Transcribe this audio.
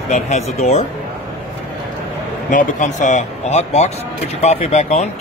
That has a door. Now it becomes a hot box. Put your coffee back on.